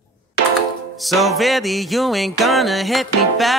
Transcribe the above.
So really, you ain't gonna hit me back.